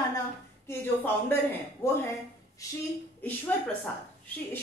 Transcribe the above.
के जो फाउंडर हैं वो हैं श्री ईश्वर प्रसाद। श्री।